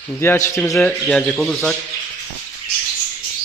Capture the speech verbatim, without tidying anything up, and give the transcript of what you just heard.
Diğer çiftimize gelecek olursak.